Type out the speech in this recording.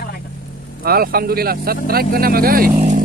Alhamdulillah, strike keenam guys.